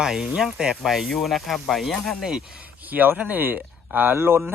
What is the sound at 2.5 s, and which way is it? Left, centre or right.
Speech, right.